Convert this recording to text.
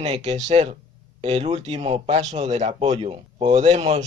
Que ser el último paso del apoyo. Podemos.